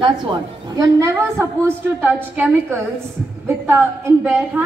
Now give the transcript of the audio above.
That's what. You're never supposed to touch chemicals in bare hands.